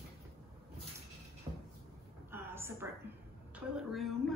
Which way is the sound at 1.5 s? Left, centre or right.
Right.